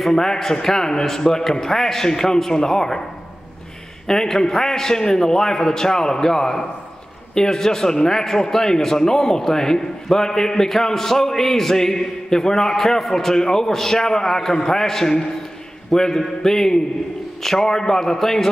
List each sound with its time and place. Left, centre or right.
0.1 s a man's voice: centre
4.1 s a man's voice: centre